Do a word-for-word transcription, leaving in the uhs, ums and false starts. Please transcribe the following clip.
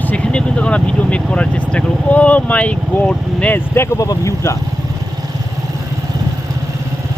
সেখানে কিন্তু আমরা ভিডিও মেক করার চেষ্টা করবো। ও মাই গডনেস, দেখো বাবা ভিউটা।